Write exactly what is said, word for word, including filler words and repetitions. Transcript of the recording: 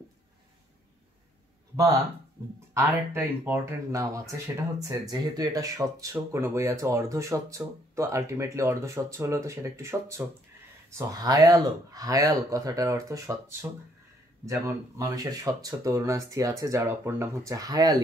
বা আর একটা ইম্পর্টেন্ট নাম আছে, সেটা হচ্ছে যেহেতু এটা স্বচ্ছ, কোনো বই আছে অর্ধ স্বচ্ছ, তো আলটিমেটলি অর্ধ স্বচ্ছ হলেও তো সেটা একটু স্বচ্ছ। সো হায়ালো, হায়াল কথাটার অর্থ স্বচ্ছ। যেমন মানুষের স্বচ্ছ তরুণাস্থি আছে যার অপর নাম হচ্ছে হায়ালিন।